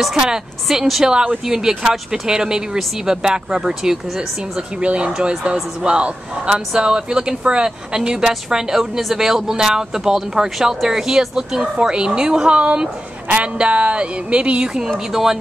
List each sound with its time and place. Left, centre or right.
0.1 s a man's voice: centre
0.7 s a woman's voice: centre
1.0 s a man's voice: centre
4.6 s speech: right
5.1 s a man's voice: centre; by 14.7 s right
15.0 s a man's voice: centre